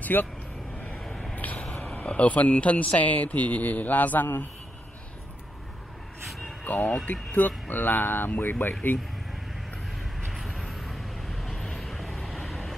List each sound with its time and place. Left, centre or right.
0.0 s speech: left
1.3 s a sound: left
1.9 s a man's voice: left
6.6 s a man's voice: left
10.3 s vehicle: centre